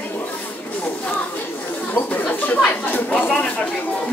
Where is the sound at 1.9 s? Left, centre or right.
Left.